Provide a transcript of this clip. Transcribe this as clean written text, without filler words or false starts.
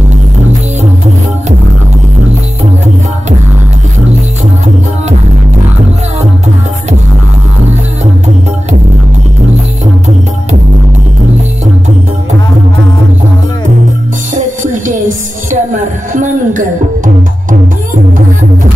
Red Bull Dance Damar Manunggal.